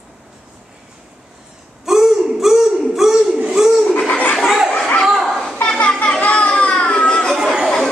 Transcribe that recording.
Boom, boom, boom, boom.